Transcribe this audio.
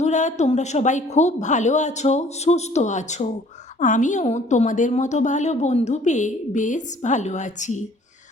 বন্ধুরা, তোমরা সবাই খুব ভালো আছো, সুস্থ আছো। আমিও তোমাদের মতো ভালো বন্ধু পেয়ে বেশ ভালো আছি।